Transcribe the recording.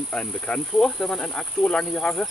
Einem bekannt vor, wenn man ein Akto lange Jahre.